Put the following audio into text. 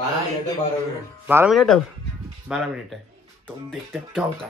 12 minute अब 12 minute है, तो देखते हैं क्या होता है।